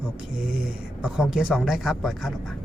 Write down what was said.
โอเค ประคองเกียร์2ได้ครับ ปล่อยคลัตช์ออกมา